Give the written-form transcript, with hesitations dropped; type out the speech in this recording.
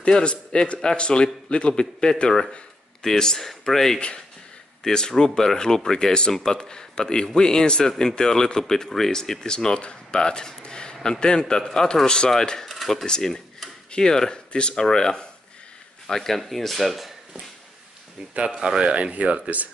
There is actually a little bit better this brake, this rubber lubrication, but if we insert in there a little bit grease, it is not bad. And then that other side, what is in here, this area, I can insert in that area in here this.